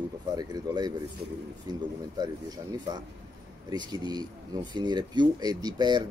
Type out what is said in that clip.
Dovuto fare, credo lei, per il suo film documentario 10 anni fa, rischi di non finire più e di perdere.